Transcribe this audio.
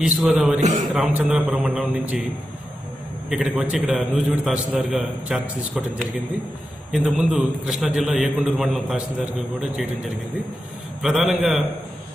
East Godavari Ramachandrapuram మండలం నుంచి ఇక్కడికి వచ్చి ఇక్కడ నూజివీడు తహసీల్దార్గా ఛార్జ్ తీసుకోవడం జరిగింది. ఇంతకుముందు కృష్ణా జిల్లా ఏకొండూరు మండలం తహసీల్దార్గా కూడా చేయడం జరిగింది. ప్రధానంగా